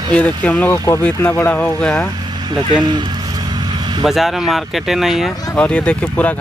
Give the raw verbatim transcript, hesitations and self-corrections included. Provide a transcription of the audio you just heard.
ये देखिए हम लोग का गोभी इतना बड़ा हो गया है, लेकिन बाज़ार में मार्केटे नहीं है। और ये देखिए पूरा।